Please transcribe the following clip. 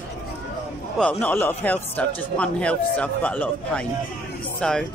Well, not a lot of health stuff, just one health stuff, but a lot of paint. So.